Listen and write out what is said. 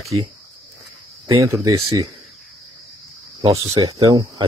Aqui, dentro desse nosso sertão, a